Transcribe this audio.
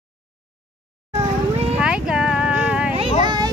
Hi guys!